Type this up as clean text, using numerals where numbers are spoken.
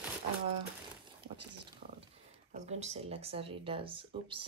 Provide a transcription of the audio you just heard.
What is it called? I was going to say Luxuridas. Oops.